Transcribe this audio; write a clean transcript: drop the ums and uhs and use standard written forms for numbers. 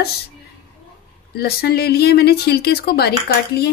लहसुन ले लिए मैंने, छील के इसको बारीक काट लिए।